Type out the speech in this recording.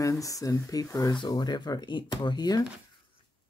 And papers or whatever for here.